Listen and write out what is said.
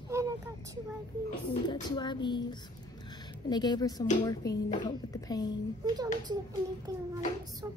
And I got 2 IVs. We got 2 IVs. And they gave her some morphine to help with the pain. We don't do anything on this one.